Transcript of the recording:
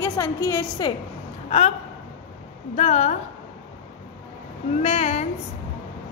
सन की एज से। अब the men's.